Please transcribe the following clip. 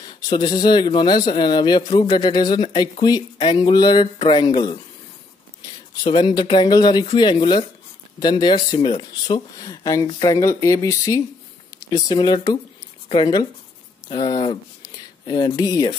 So this is known as, we have proved that it is an equiangular triangle. So when the triangles are equiangular, then they are similar. So and triangle ABC is similar to triangle DEF.